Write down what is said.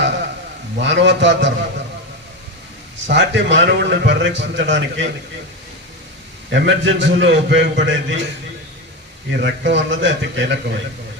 మానవతా ధర్మం. సాటి మానవుడిని పరిరక్షించడానికి ఎమర్జెన్సీలో ఉపయోగపడేది ఈ రక్తం అన్నది అతి కీలకమైనది.